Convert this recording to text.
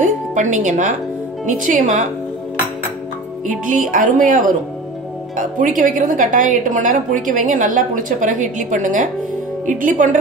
பண்ணிங்கன்னா நிச்சயமாக இட்லி அருமையாக வரும். புளிக்க வைக்கிறது கட்டாயம் 8 மணி நேரம் புளிக்க வைங்க. நல்லா புளிச்ச பிறகு இட்லி பண்ணுங்க. இட்லி பண்ணுற